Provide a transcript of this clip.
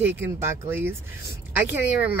Taken Buckley's. I can't even remember.